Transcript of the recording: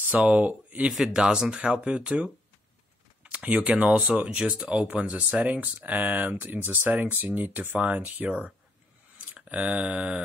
So if it doesn't help you too, you can also just open the settings, and in the settings you need to find here.